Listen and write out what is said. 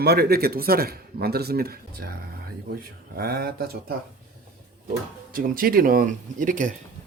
말을 이렇게 두 사례 만들었습니다. 자, 이거 보십시오. 아따 좋다. 또 지금 지리는 이렇게.